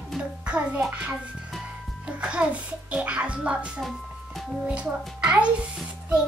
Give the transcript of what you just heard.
Because it has lots of little ice.